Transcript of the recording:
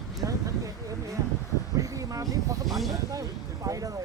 เดี๋ยวสังเกตเอ็มเอ พี่มาพี่พอสะบัดปุ๊บไปเลย